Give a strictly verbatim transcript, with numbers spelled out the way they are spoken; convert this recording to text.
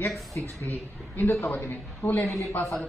X sixty. ಹಿಂದಕ್ಕೆ ತಗೋತೀನಿ. Two line ಇಲ್ಲಿ ಪಾಸ್ ಆಗುತ್ತೆ.